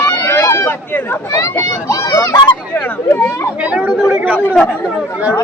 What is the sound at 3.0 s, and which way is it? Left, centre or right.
Chatter, left.